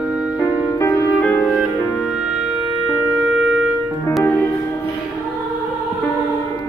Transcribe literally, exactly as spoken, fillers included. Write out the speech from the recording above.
(no speech)